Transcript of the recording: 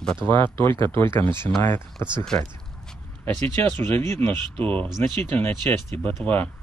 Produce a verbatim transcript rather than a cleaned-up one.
Ботва только-только начинает подсыхать. А сейчас уже видно, что в значительной части ботва.